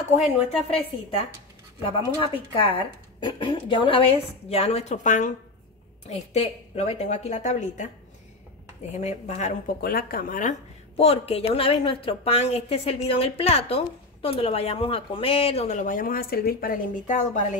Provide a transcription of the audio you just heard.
A coger nuestra fresita, la vamos a picar. Ya una vez, ya nuestro pan, lo ve, tengo aquí la tablita. Déjeme bajar un poco la cámara, porque ya una vez nuestro pan esté servido en el plato, donde lo vayamos a comer, donde lo vayamos a servir para el invitado, para la